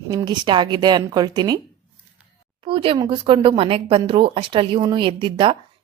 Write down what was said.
ನಿಮ್ಗಿಷ್ಟ ಆಗಿದೆ ಅಂದ್ಕೊಳ್ತೀನಿ. ಪೂಜೆ ಮುಗಿಸ್ಕೊಂಡು ಮನೆಗೆ ಬಂದರು. ಅಷ್ಟರಲ್ಲಿ ಇವನು ಎದ್ದಿದ್ದ.